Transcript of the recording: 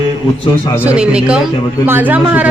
उत्सव साजरा केलेला आहे, सुनील निकम, माझा त्याबद्दल मी त्यांना.